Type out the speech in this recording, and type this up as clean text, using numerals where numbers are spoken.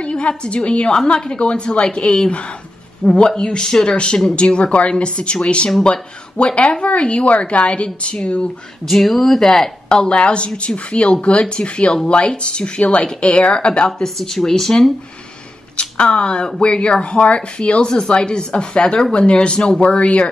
You have to do, and you know, I'm not going to go into like a what you should or shouldn't do regarding this situation, but whatever you are guided to do that allows you to feel good, to feel light, to feel like air about this situation, where your heart feels as light as a feather when there's no worry or